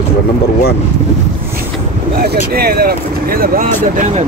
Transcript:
Number 1۔ میں کہیا، رات the time ہے۔